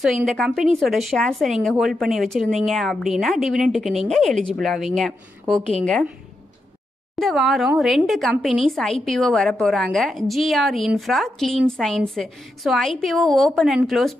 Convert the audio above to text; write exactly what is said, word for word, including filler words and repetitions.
So இந்த கம்பெனிஸோட ஷேர்ஸை நீங்கள் hold பண்ணி வச்சுருந்தீங்க அப்படின்னா டிவிடெண்ட்டுக்கு நீங்கள் எலிஜிபிள் ஆவீங்க. ஓகேங்க. இந்த வாரம் ரெண்டு கம்பெனிஸ் ஐபிஓ வர போகிறாங்க. G R infra, clean science. So I P O open and close.